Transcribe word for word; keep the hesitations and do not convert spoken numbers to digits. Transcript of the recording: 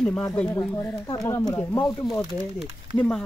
Nĩ ma Ngai mũi. Tamba ũtige maũndũ mothe rĩ nĩ ma.